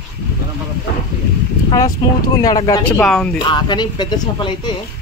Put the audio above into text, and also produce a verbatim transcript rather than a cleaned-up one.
అలా స్మూత్గా ఉంది, ఆడ గచ్చు బాగుంది. కానీ పెద్ద చేపలు అయితే.